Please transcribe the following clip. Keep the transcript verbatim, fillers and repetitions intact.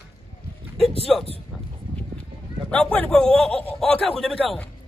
Idiot. Na boy ni ɔka akonnwa bi ka ho.